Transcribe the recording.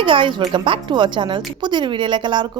Guys, welcome back to our channel. പുതിയൊരു വീഡിയോയിലേക്ക് എല്ലാവർക്കും.